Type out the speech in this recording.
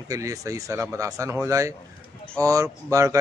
के लिए सही सलामत आसान हो जाए और।